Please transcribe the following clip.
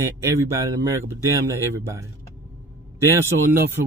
Everybody in America, but damn near everybody. Damn sure enough for